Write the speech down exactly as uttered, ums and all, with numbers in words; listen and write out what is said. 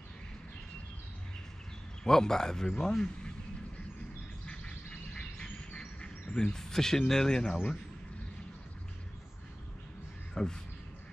Welcome back, everyone. I've been fishing nearly an hour. I've